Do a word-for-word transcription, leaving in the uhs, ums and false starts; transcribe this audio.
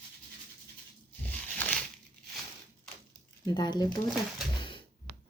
Далі буде.